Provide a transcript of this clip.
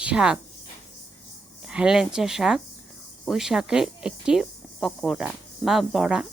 শাক, হেলেঞ্চা শাক, ওই শাকের একটি পকোড়া বা বড়া।